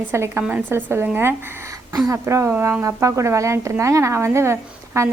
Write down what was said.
சொல்லி கமெண்ட்ஸில் சொல்லுங்கள். அப்புறம் அவங்க அப்பா கூட விளையாண்டுட்டு இருந்தாங்க. நான் வந்து அந்த